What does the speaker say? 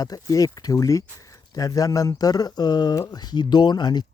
आता एक ठेवली, त्याच्यानंतर ही दोन आणि.